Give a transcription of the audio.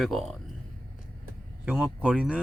100원. 영업거리는.